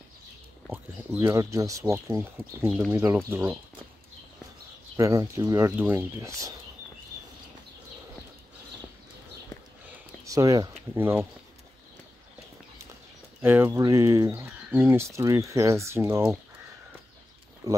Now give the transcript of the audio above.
Okay, we are just walking in the middle of the road. Apparently we are doing this. So yeah, you know, every ministry has, you know,